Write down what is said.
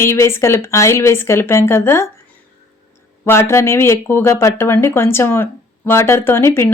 నెయ్యి వేసి ఆయిల్ వేసి కలిపాం కదా, వాటర్ అనేవి ఎక్కువగా పట్టవండి. కొంచెం వాటర్తోని పిండి.